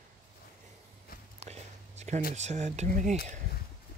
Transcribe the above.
It's kind of sad to me.